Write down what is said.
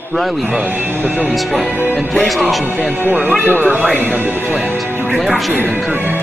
Riley Bug, the Phillies fan, and PlayStation fan 404 are hiding under the plant, lampshade and curtain.